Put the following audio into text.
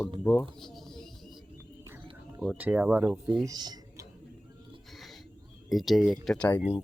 উঠবো, উঠে আবার অফিস। এটাই একটা টাইমিং।